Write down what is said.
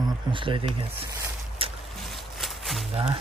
Slöjd. Da.